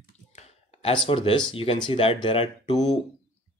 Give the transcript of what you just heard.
As for this, you can see that there are two